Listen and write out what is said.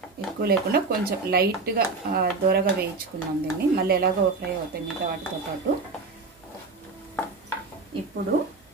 ఎక్కువ లేకుండా కొంచెం లైట్గా దూరగా వేయించుకుందాం దీన్ని. మళ్ళీ ఎలాగో ఫ్రై అవుతాయి మిగతా వాటితో పాటు. ఇప్పుడు